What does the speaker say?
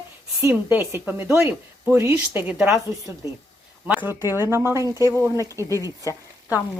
7-10 помідорів поріжте відразу сюди. Крутили на маленький вогник і дивіться, там.